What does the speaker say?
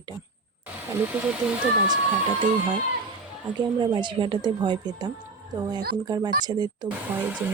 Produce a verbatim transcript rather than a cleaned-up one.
কালী পুজোর দিন তো বাজি ফাটাতেই হয়। আগে আমরা বাজি ফাটাতে ভয় পেতাম, তো এখনকার বাচ্চাদের তো ভয়।